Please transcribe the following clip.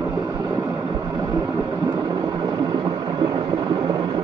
(no speech)